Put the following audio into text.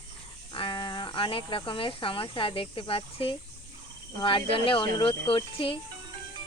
অনেক রকমের সমস্যা দেখতে পাচ্ছি, হওয়ার জন্য অনুরোধ করছি।